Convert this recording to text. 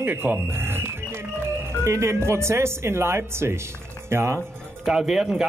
Angekommen. In dem Prozess in Leipzig, ja, da werden